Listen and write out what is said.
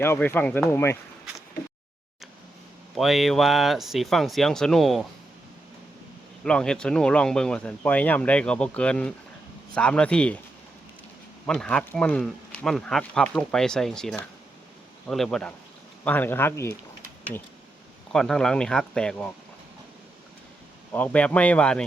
ดี๋ยวไปฟังสนูใหม่ ปล่อยว่าสิฟังเสียงสนู ลองเฮ็ดสนูลองเบิ่งว่าซั่นปล่อยยามใดก็บ่เกิน3 นาที มันหักพับลงไปใส่จังซี่นะ มันก็เลยบ่ดังมาหันก็หักอีก นี่ ค้อนทางหลังนี่หักแตกออก ออกแบบใหม่บาดนี่